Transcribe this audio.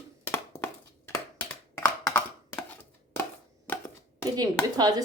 Dediğim gibi taze